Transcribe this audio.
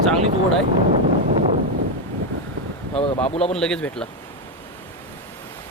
चांगलीच ओढ आहे. हा बघा, बाबूला पण लगेच भेटला.